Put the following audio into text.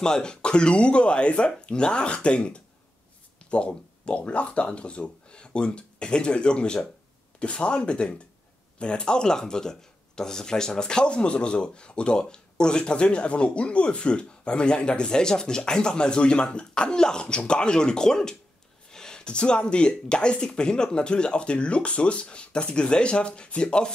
Mal klugerweise nachdenkt. Warum lacht der andere so? Und eventuell irgendwelche Gefahren bedenkt. Wenn er jetzt auch lachen würde, dass er vielleicht dann was kaufen muss oder so, oder sich persönlich einfach nur unwohl fühlt, weil man ja in der Gesellschaft nicht einfach mal so jemanden anlacht und schon gar nicht ohne Grund. Dazu haben die geistig Behinderten natürlich auch den Luxus, dass die Gesellschaft sie oft